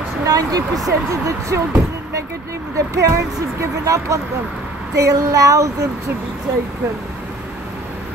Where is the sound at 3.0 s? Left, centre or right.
Right.